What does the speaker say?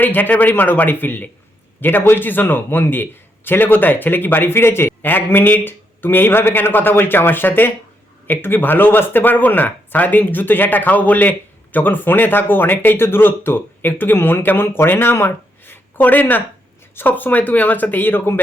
ঝ্যাঁটার বাড়ি মারো বাড়ি ফিরলে। যেটা বলছি শোনো মন দিয়ে। ছেলে কোথায়? ছেলে কি বাড়ি ফিরেছে? এক মিনিট, তুমি এইভাবে কেন কথা বলছো আমার সাথে? একটু কি ভালোবাসতে পারবো না? সারাদিন জুতো ঝাঁটা খাও বলে যখন ফোনে থাকো অনেকটাই তো দূরত্ব, একটু কি মন কেমন করে না আমার? করে না। সব সময় তুমি আমার সাথে এইরকম।